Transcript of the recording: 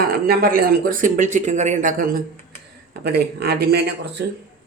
ഞാൻ പറഞ്ഞില്ലേ നമുക്കൊരു സിമ്പിൾ ചിക്കൻ കറി ഉണ്ടാക്കാമെന്ന്. അപ്പോൾ ദേ ആദ്യമേ തന്നെ കുറച്ച്